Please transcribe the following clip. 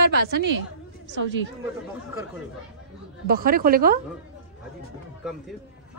भएको छ नि सब्जी? भर्खरै खोलेको? कम थियो।